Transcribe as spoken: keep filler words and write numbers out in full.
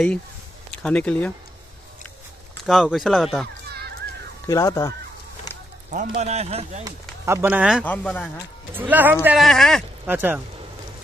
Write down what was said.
खाने के लिए का हो, कैसा लगा था? ठीक लगा था? हम बनाए हैं। आप बनाए हैं? हम बनाए हैं। चूल्हा हम जलाए हैं। अच्छा।